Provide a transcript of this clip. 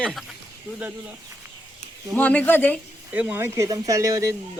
તું દા, તું દા. મમ્મી કહો જઈ. એ મમ્મી ખેતમ ચાલે લેવા.